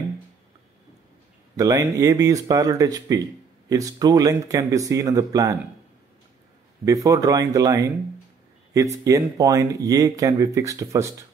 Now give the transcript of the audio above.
The line AB is parallel to HP. Its true length can be seen in the plan. Before drawing the line, its end point A can be fixed first.